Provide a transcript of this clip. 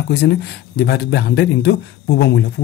কৰিছেনে? ডিভাইডেড বাই 100 ইণ্টু পূৰ্বৰ মূল্য।